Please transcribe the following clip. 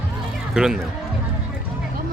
그렇네.